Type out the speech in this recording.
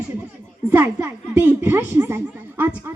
যাই দেখাসি যাই আজ।